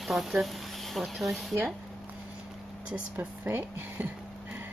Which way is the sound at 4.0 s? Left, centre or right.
Right.